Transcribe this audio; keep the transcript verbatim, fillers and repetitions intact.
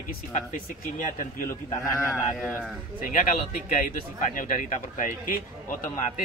Sifat fisik, kimia, dan biologi tanahnya, Ya, Pak Agus. Ya. Sehingga kalau tiga itu sifatnya udah kita perbaiki, otomatis.